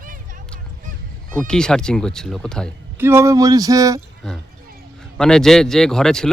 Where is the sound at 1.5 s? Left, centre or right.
Centre.